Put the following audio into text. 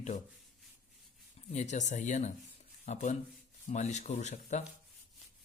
याच्या साह्यानं आपण मालिश करू शकता.